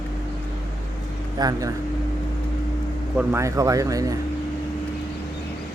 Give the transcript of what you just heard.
อ่านกันนะ กฎหมายเขาว่าจั่งใดเนี่ย